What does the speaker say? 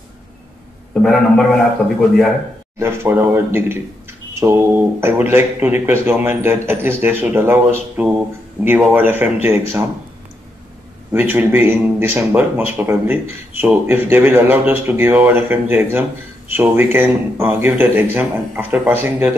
तो मेरा नंबर मैंने आप सभी को दिया है। Left for our degree. So I would like to request government that at least they should allow us to give our FMJ exam, which will be in December most probably. So if they will allow us to give our FMJ exam, so we can give that exam, and after passing that